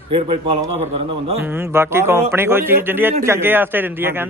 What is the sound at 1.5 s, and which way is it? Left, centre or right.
Speech, centre.